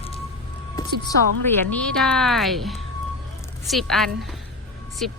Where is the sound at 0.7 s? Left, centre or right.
Centre.